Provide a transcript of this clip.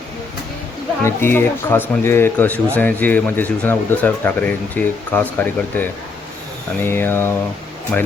आणि ती एक खास म्हणजे एक शिवसेनेची, म्हणजे शिवसेना उद्धवसाहेब ठाकरे यांची एक खास कार्यकर्ते आहे आणि महिला.